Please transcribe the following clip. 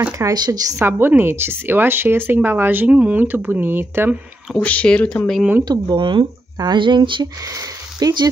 A caixa de sabonetes. Eu achei essa embalagem muito bonita, o cheiro também muito bom, tá, gente? Pedi.